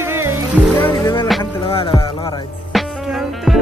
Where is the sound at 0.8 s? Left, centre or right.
Centre.